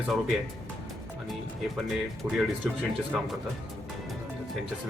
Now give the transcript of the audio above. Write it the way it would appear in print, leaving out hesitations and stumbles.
आरोपी आहे आणि हे पण कुरिअर डिस्ट्रीब्युशनचेच काम करतात. तर त्यांच्याच.